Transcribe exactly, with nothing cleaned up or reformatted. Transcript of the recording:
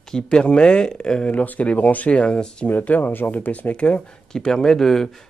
qui permet, euh, lorsqu'elle est branchée à un stimulateur, un genre de pacemaker, qui permet de,